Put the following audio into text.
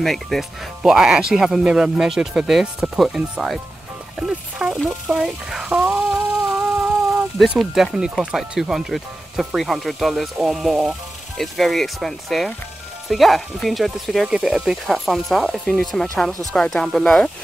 Make this, but I actually have a mirror measured for this to put inside, and this is how it looks like. Oh, this will definitely cost like $200 to $300 or more. It's very expensive. So yeah, if you enjoyed this video, give it a big fat thumbs up. If you're new to my channel, subscribe down below.